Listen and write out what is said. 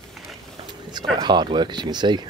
It's quite hard work, as you can see.